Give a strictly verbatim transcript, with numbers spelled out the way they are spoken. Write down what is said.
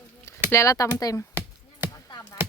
แล้วเราตำเต็ม.